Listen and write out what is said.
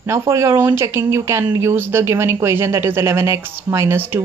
Now for your own checking, you can use the given equation, that is 11x minus 2.